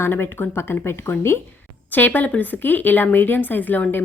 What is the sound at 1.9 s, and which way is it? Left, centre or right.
Speech, left.